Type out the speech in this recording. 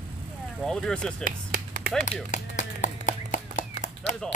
For all of your assistance. Thank you. That is all.